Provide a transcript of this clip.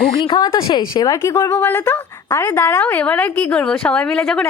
ঘুগনি খাওয়া তো শেষ, এবার কি করবো বলো তো? আরে দাঁড়াও, এবার আর কি করবো, সবাই মিলে যখন।